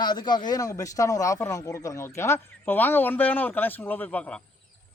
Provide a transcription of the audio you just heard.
அதுக்காகவே நாங்கள் பெஸ்ட்டான ஒரு ஆஃபர் நாங்கள் கொடுக்குறோங்க. ஓகேங்களா? இப்போ வாங்க, one by one ஒரு கலெக்ஷன் போய் பார்க்கலாம்.